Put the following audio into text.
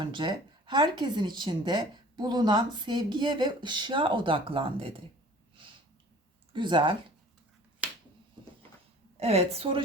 Önce herkesin içinde bulunan sevgiye ve ışığa odaklan dedi. Güzel. Evet, soru.